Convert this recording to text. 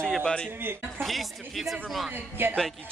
See you, buddy. Peace to Pizza Vermont. Thank you.